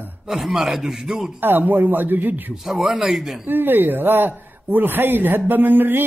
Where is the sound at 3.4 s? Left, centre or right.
Right.